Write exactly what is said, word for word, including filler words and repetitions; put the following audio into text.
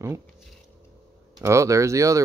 Oh, oh there's the other.